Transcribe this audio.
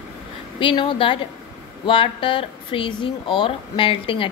We know that water freezing or melting at